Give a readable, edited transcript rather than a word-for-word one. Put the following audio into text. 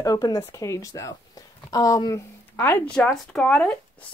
Open this cage though. I just got it.